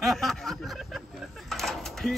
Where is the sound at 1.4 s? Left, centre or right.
Centre.